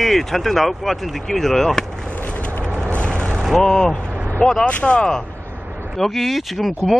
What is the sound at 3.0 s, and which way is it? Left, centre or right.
Vehicle, left.